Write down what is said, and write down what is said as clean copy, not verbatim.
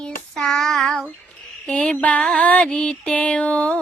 চাওঁ। এবাৰিতে।